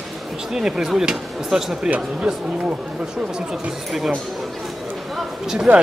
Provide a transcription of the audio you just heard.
Впечатление производит достаточно приятное. Вес у него небольшой, 885 грамм. Впечатляет.